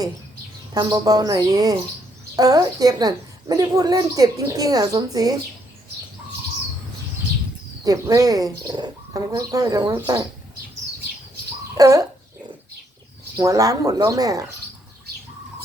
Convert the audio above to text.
ทำเบาๆหน่อยดิ เออ เจ็บนั่น ไม่ได้พูดเล่นเจ็บจริงๆอ่ะสมศรี เจ็บเว้ยทำค่อยๆทำค่อยๆเออ หัวล้านหมดแล้วแม่